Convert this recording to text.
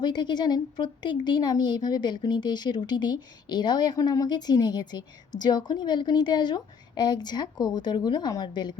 থেকে জানেন, প্রত্যেক দিন আমি এইভাবে ব্যালকনিতে এসে রুটি দিই, এরাও এখন আমাকে চিনে গেছে। যখনই ব্যালকনিতে আসবো এক ঝাঁক কবুতরগুলো আমার ব্যালকনি।